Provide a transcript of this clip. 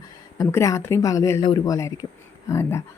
നമുക്ക് രാത്രിയും പകലും എല്ലാം ഒരുപോലെ ആയിരിക്കും. എന്താ.